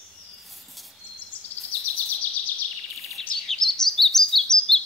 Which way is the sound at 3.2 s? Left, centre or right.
Centre.